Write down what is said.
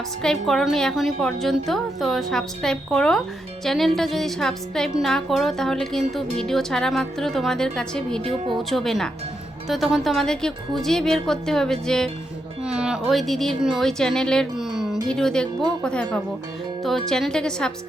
Subscribe করোনি এখনই পর্যন্ত, তো সাবস্ক্রাইব করো। চ্যানেলটা যদি সাবস্ক্রাইব না করো তাহলে কিন্তু ভিডিও ছাড়া মাত্র তোমাদের কাছে ভিডিও পৌঁছবে না। তো তখন তোমাদেরকে খুঁজে বের করতে হবে যে ওই দিদির ওই চ্যানেলের ভিডিও দেখব কোথায় পাবো। তো চ্যানেলটাকে।